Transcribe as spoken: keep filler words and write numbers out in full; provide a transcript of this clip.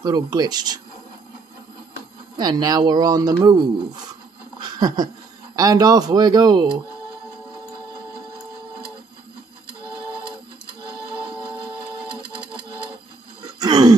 Little glitched. And now we're on the move. And off we go.